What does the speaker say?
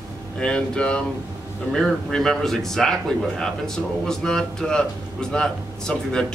And Amir remembers exactly what happened, so it was not something that